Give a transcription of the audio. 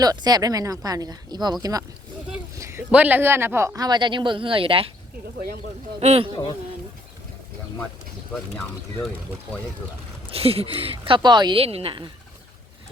โลดแซ่บได้ไหมน้องพาวนี่กะอีพ่อบ่กินบ่ เบิดละเฮือนะพ่อเฮาว่าเจะยังเบิ่งเฮืออยู่ได้ คือก็ยังเบิ่งเฮือ อืม ยังมัดเพิ่นยำที่เลยบ่ปล่อยให้เถื่อ เขาปล่อยอยู่เด้นี่น่ะนะ